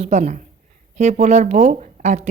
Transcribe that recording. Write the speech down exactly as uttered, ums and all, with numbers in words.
বুঝবা না। হে পোলার বউ আর।